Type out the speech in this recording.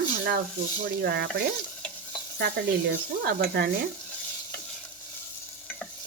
હલાવશું. થોડી વાર આપણે સાતડી લેશું આ બધાને.